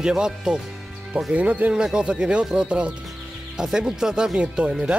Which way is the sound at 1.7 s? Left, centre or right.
Centre.